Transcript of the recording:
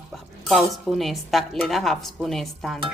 పావు స్పూన్ వేస్తా లేదా హాఫ్ స్పూన్ వేస్తా.